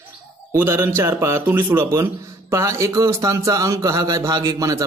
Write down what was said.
उदाहरण 4 पहा, तोंडी सोडू आपण. पहा, एकक स्थानचा अंक हा काय भाग 1 म्हणायचा.